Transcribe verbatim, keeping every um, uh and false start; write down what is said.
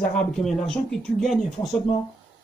Arabes qui gagnent l'argent que tu gagnes, franchement.